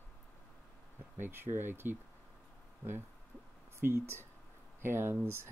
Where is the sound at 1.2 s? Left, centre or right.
Right.